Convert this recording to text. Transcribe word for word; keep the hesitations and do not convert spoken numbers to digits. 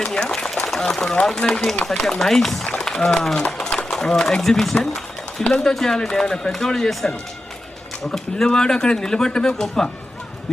For organizing such a nice exhibition. పిల్లలతో చేయాలండి, ఏమైనా పెద్దోళ్ళు చేస్తారు. ఒక పిల్లవాడు అక్కడ నిలబడటమే గొప్ప.